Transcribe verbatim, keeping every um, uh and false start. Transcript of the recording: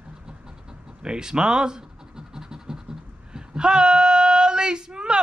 Very small. Holy smokes!